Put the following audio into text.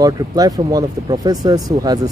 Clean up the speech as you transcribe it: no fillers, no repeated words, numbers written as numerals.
Got reply from one of the professors who has a